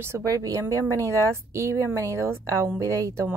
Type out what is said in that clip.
Súper bien, bienvenidas y bienvenidos a un videito más.